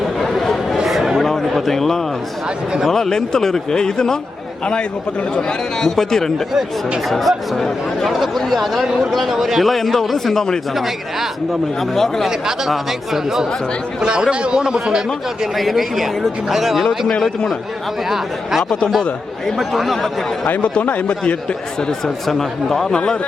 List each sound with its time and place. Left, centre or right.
0.2 s a sound: centre
2.9 s speech: centre
10.8 s speech: centre
11.8 s speech: centre
12.5 s speech: centre
14.0 s a man's voice: right
15.5 s speech: centre
17.1 s speech: centre
19.5 s speech: centre
20.8 s a man's voice: left
21.8 s speech: centre
22.3 s speech: centre